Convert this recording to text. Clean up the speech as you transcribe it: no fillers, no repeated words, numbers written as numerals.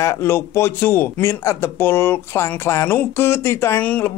លោកប៉ូចសួរមានឥទ្ធិពលខ្លាំងក្លានោះ គឺទីតាំង។